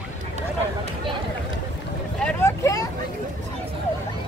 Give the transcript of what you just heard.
Er du okay?